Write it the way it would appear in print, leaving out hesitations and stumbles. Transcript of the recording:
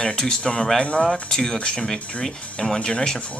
2 Storm of Ragnarok, 2 Extreme Victory, and 1 Generation Force.